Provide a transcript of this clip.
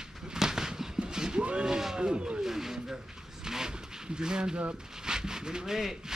Keep your hands up. We lit.